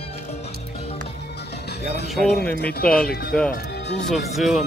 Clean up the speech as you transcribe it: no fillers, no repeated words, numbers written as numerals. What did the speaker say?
Черный металлик, да. Кузов сделан.